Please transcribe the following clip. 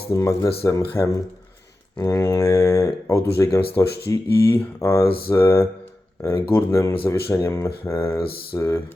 Magnesem HEM o dużej gęstości i z górnym zawieszeniem z